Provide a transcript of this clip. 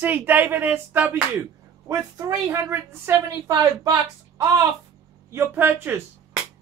David SW with $375 off your purchase.